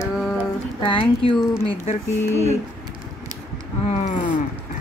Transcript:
Thank you మీ ఇద్దరికి.